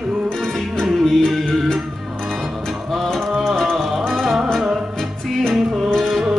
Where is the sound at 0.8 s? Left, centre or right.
Centre.